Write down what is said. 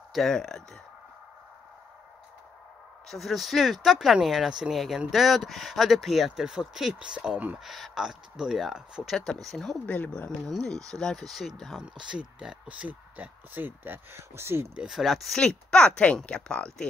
Död. Så för att sluta planera sin egen död hade Peter fått tips om att börja fortsätta med sin hobby eller börja med någon ny. Så därför sydde han och sydde och sydde och sydde och sydde för att slippa tänka på allt.